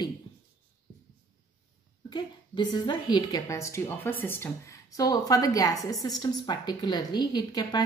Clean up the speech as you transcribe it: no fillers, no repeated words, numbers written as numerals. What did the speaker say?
Okay, this is the heat capacity of a system. So for the gaseous systems particularly, heat capacity.